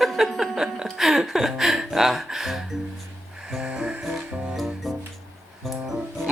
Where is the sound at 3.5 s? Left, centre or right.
Centre.